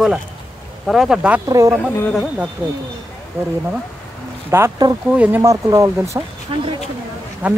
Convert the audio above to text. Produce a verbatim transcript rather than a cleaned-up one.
తర్వాత డాక్టర్ ఎవరమ్మా? నువ్వే కదా డాక్టర్ అయితే. ఎవరు ఏమన్నా డాక్టర్కు ఎన్ని మార్కులు రావాలి తెలుసా? హండ్రెడ్.